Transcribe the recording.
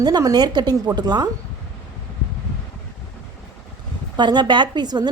வந்து நம்ம நேர் கட்டிங் போட்டுக்கலாம். பாருங்கள், பேக் பீஸ் வந்து.